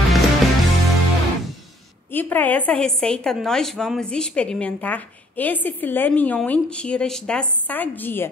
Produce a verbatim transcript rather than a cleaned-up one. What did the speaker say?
E para essa receita nós vamos experimentar esse filé mignon em tiras da Sadia.